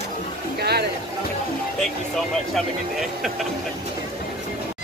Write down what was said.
Got it. Thank you so much. Have a good day.